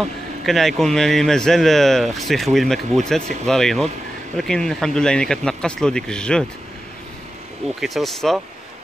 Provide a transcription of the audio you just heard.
كان غيكون يعني مازال خصو يخوي المكبوتات يقدر ينوض، ولكن الحمد لله يعني كتنقص له ديك الجهد وكيترصى.